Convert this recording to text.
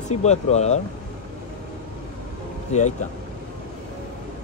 Sí, puedes probar, a ver. Sí, ahí está.